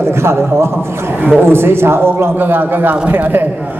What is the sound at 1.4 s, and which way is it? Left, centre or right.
A man's voice, right.